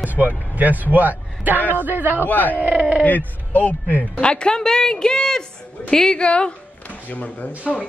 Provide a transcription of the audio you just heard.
Guess what? Guess what? McDonald's is open. What? It's open. I come bearing gifts. Here you go. You got my bag?